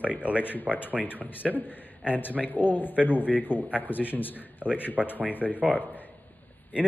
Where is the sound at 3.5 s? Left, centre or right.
Left.